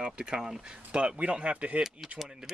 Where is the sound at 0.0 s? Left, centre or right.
Right.